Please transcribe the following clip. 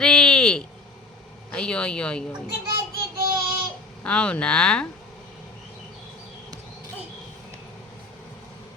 3. అయ్యో అయ్యో అయ్యో అయ్యో. అవునా?